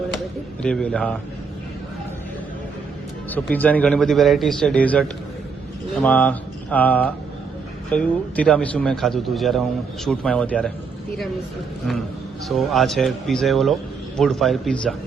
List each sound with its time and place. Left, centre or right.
0.6 s a man's voice: centre
3.2 s a man's voice: centre
12.5 s a man's voice: centre